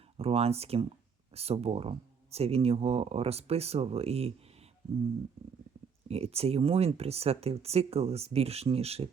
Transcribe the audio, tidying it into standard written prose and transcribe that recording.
Руанським собором. Це він його розписував, і це йому він присвятив цикл з більш ніж